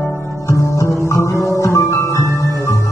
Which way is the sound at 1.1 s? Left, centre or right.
Left.